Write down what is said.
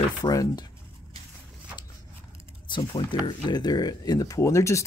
Their friend. At some point they're in the pool, and they're just